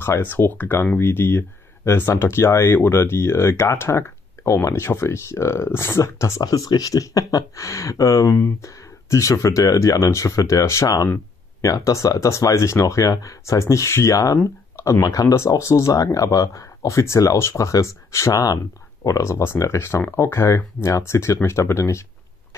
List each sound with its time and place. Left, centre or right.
0.0 s speech: left
6.4 s speech: left
15.3 s speech: left
19.3 s speech: left